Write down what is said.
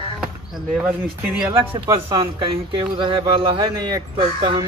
Labour मिस्त्री अलग से परेशान, कहीं केहू रहे वाला है नहीं, एक तो हम।